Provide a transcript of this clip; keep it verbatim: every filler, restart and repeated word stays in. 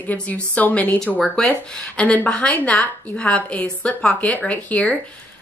It gives you so many to work with. And then behind that, you have a slip pocket right here.